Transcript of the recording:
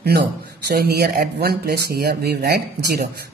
No. So here at one place here we write 0.